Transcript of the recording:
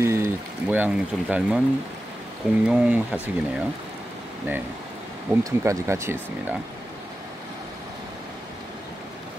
모양 좀 닮은 공룡 화석이네요. 네, 몸통까지 같이 있습니다.